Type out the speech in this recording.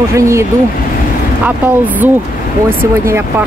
Уже не иду, а ползу. Ой, сегодня я